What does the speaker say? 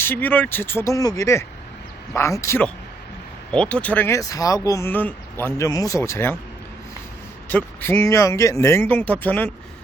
11월 최초 등록일에 10,000km 오토 차량에 사고 없는 완전 무사고 차량. 즉 중요한 게 냉동 탑차는